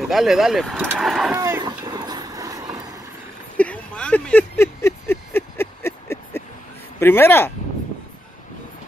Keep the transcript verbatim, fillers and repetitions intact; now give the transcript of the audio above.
Dale, dale. Ay. No mames. Primera.